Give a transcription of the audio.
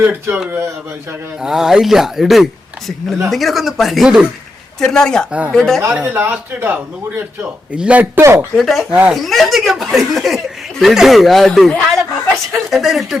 അടിച്ചോ വൈശാഖ. ആ, ആയില്ല, ഇട്. നിങ്ങൾ എന്തെങ്കിലുമൊക്കെ ഒന്ന് പറയും. ഇട്. ചെറുനാരങ്ങ കേട്ടെ. ലാസ്റ്റ് ഇടാ, ഒന്നും കൂടി അടിച്ചോ. ഇല്ല, ഇട്ടോ. കേട്ടെ. ആ. നിങ്ങൾ എന്തൊക്കെയാ പറയുന്നത്? ഇട്, ആ, ഇട്. ഒരാള് പ്രൊഫഷണൽ. എന്തായാലും ഇട്ടു.